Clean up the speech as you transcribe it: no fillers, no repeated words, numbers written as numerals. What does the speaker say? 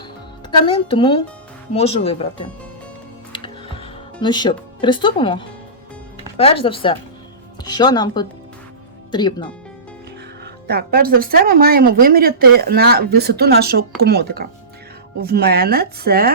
тканин, тому можу вибрати. Ну що, приступимо? Перш за все, що нам потрібно? Так, перш за все, ми маємо виміряти на висоту нашого комодика. В мене це